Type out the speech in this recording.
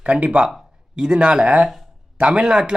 கண்டிப்பாக. இதனால தமிழ்நாட்டில்.